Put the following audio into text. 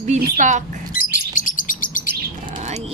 Beanstalk. Ang